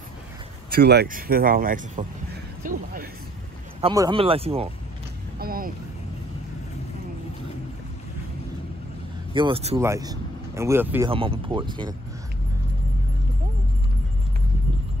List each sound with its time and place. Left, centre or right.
0.7 s speech: right
3.8 s speech: centre
5.4 s speech: right
9.3 s speech: centre
9.8 s speech: centre
11.1 s speech: centre